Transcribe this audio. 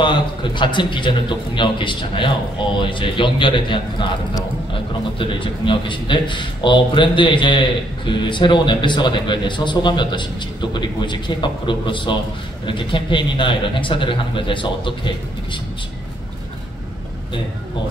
그 같은 비전을 또 공유하고 계시잖아요. 이제 연결에 대한 그런 아름다움 그런 것들을 이제 공유하고 계신데 브랜드의 이제 그 새로운 ambassador가 된 거에 대해서 소감이 어떠신지, 또 그리고 이제 K-팝 그룹으로서 이렇게 캠페인이나 이런 행사들을 하는 거에 대해서 어떻게 느끼시는지. 네,